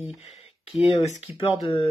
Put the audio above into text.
qui est skipper de